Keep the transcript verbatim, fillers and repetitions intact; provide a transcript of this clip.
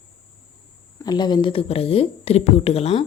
நல்லா வெந்ததுக்கு பிறகு திருப்பி விட்டுக்கலாம்.